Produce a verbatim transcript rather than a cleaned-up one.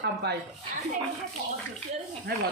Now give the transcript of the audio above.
ทำไป ให้พอ